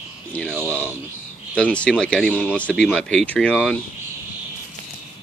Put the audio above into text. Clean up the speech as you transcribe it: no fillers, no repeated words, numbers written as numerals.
You know, doesn't seem like anyone wants to be my Patreon.